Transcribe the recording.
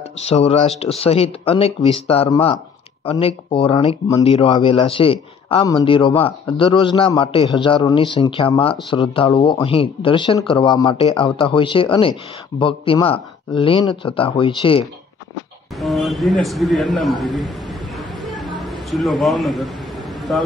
સૌરાષ્ટ્ર સહિત અનેક વિસ્તારમાં અનેક પૌરાણિક મંદિરો આવેલા છે. આ મંદિરોમાં દરરોજના માટે હજારોની સંખ્યામાં શ્રદ્ધાળુઓ અહીં દર્શન કરવા માટે આવતા હોય છે અને ભક્તિમાં લીન થતા હોય છે. દિનેશગીરી હરનામગીરી, જિલ્લો ભાવનગર.